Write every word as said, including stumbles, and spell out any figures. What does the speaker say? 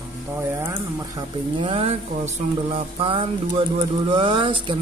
Contoh ya, nomor H P-nya nol delapan dua dua dua dua sekian.